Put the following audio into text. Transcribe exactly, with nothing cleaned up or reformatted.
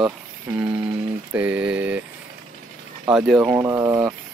ते अज हुण।